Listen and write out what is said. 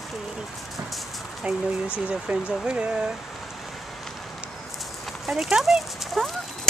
Katie. I know you see the friends over there. Are they coming? Huh?